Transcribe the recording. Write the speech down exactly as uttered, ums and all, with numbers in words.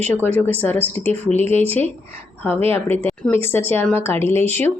શકો છો કે સરસ રીતે ફૂલી ગઈ છે. હવે આપણે તે મિક્સર જારમાં કાઢી લઈશું.